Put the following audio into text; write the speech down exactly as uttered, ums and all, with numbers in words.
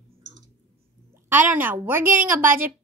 I don't know. We're getting a budget.